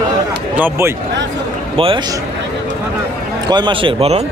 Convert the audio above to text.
90। বয়স কয় মাসের ভরণ?